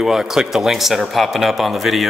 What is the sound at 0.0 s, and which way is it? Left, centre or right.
Speech, centre.